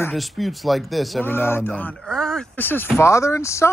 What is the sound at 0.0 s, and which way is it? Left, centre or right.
Speech, centre.